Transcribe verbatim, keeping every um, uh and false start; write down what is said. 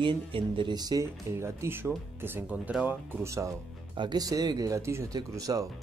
Bien enderecé el gatillo que se encontraba cruzado. ¿A qué se debe que el gatillo esté cruzado?